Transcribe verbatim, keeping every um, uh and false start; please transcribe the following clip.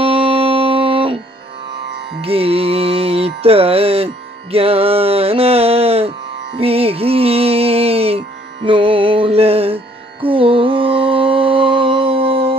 గీత జ్ఞాన విహీనులకు.